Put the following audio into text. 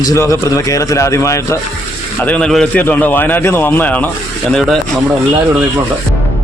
പഞ്ചലോഹ പ്രതിമ കേരളത്തിൽ ആദ്യമായിട്ട് അദ്ദേഹം നൽകി എത്തിയിട്ടുണ്ട്. വയനാട്ടിൽ നിന്ന് വന്നതാണ്. എന്നിവിടെ നമ്മുടെ എല്ലാവരും ഇവിടെ നിൽപ്പുണ്ട്.